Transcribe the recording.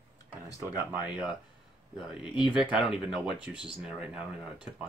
And I still got my Evic. I don't even know what juice is in there right now. I don't even have a tip on.